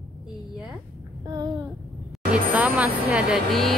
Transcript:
Iya. Kita masih ada di